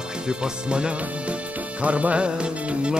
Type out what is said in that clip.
Naktį pas mane Karmen.